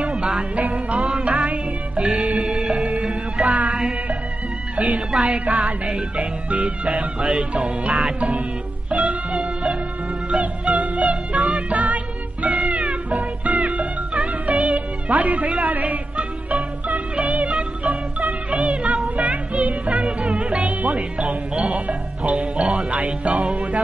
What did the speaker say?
蠻令我嗌，算怪算怪家你定必將佢做亞字。快啲死啦你！我嚟同我嚟做。